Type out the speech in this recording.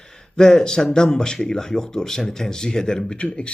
Ve senden başka ilah yoktur. Seni tenzih ederim bütün